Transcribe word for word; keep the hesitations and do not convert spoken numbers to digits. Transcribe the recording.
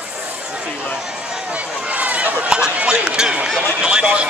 Number twenty-two, Delaney.